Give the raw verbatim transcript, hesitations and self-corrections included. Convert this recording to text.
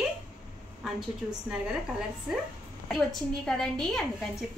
అంచు చూస్తున్నారు కదా, కలర్స్ వచ్చింది కదండి, అందుకని చెప్పి.